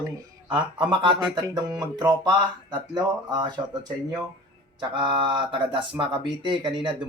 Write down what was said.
Makati, tatlong magtropa, tatlo, shoutout sa inyo. Tsaka taga Dasma, Cavite, kanina.